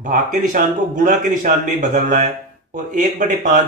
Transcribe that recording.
भाग के निशान को गुणा के निशान में बदलना है और 1/5।